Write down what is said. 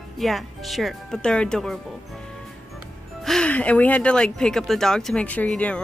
Yeah, sure, but they're adorable. And we had to like pick up the dog to make sure he didn't